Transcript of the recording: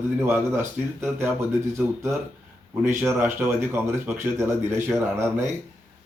पद्धतीने वागत असतील तर त्या पद्धतीचं उत्तर पुणे शहर राष्ट्रवादी काँग्रेस पक्ष त्याला दिल्याशिवाय राहणार नाही.